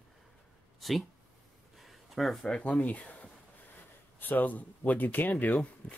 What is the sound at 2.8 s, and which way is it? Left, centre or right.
Speech, left.